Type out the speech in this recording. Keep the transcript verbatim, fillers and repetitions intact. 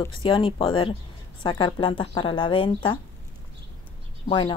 Y poder sacar plantas para la venta. Bueno.